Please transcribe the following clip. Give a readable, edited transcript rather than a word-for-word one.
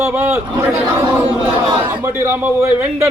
అంబటి రాంబాబు వెంటనే.